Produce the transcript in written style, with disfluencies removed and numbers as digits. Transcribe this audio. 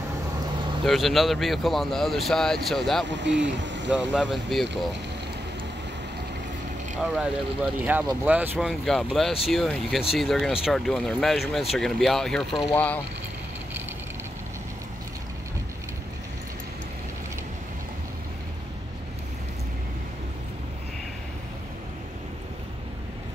There's another vehicle on the other side, so that would be the 11th vehicle. All right, everybody, have a blessed one. God bless you. You can see they're going to start doing their measurements. They're going to be out here for a while.